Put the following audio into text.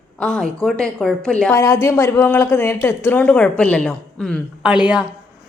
ആ ആയിക്കോട്ടെ, കുഴപ്പമില്ല. പരാതിയും പരിഭവങ്ങളൊക്കെ നേരിട്ട് എത്തുന്നോണ്ട് കുഴപ്പമില്ലല്ലോ. അളിയാ.